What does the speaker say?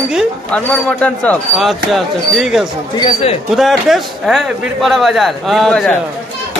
কি? Anmol mutton shop. আচ্ছা আচ্ছা, ঠিক আছে। ঠিক আছে। কোথায় অ্যাড্রেস? হ্যাঁ, বীরপাড়া বাজার। আচ্ছা।